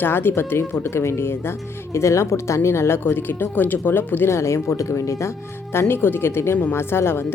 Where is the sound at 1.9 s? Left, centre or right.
Left.